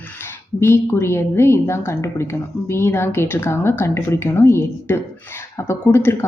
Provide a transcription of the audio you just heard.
பிக்குரியது இதுதான் கண்டுபிடிக்கணும். பி தான் கேட்டிருக்காங்க, கண்டுபிடிக்கணும் 8. அப்போ கொடுத்துருக்காங்க.